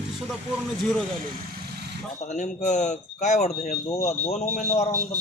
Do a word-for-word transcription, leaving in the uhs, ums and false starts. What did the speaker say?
सुद्धा पूर्ण झिरो झालेली. आता नेमकं काय वाटतं, हे दो दोन उमेदवारांबद्दल?